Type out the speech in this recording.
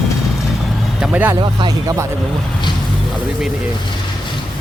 จำไม่ได้เลยว่าใครขี่กระบะถึงรู้ เอารถพี่นี่เอง